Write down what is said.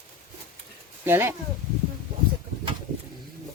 เดี๋ยวแหละ